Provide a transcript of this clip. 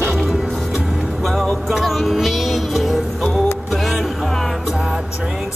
You welcome me with open arms. I drink.